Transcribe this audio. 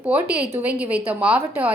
போட்டியை துவங்கி வைத்த மாவட்ட.